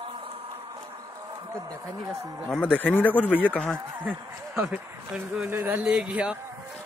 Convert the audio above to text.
तो देखा नहीं रहा सूरज। हाँ मैं देखा नहीं रहा कुछ भैया, कहाँ है? उनको उन्होंने ले गया।